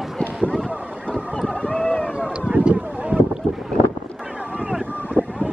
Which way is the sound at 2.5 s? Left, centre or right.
Right.